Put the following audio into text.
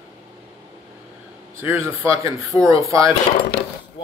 So here's a fucking 405.